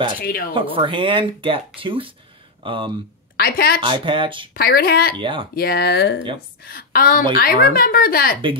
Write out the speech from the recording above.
Potato. Hook for hand, gap tooth. Eye patch. Eye patch. Pirate hat. Yeah. Yes. Yep. I remember that. Big.